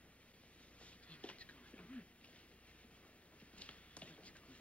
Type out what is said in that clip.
What's going on? What's going